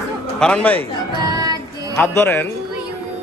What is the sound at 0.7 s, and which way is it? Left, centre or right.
Music, centre.